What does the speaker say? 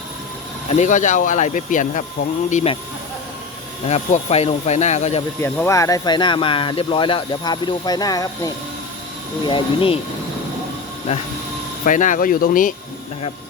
อันนี้ก็จะเอาอะไรไปเปลี่ยนครับของ d m a x นะครับ พวกไฟลงไฟหน้าก็จะไปเปลี่ยนเพราะว่าได้ไฟหน้ามาเรียบร้อยแล้ว เดี๋ยวพาไปดูไฟหน้าครับนี่ ตู้แอร์อยู่นี่ นะ ไฟหน้าก็อยู่ตรงนี้นะครับ